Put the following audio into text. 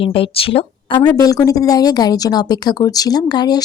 Invite ছিল। আমরা বেলকনিতে দাঁড়িয়ে গাড়ির জন্য অপেক্ষা করছিলাম। গাড়ি।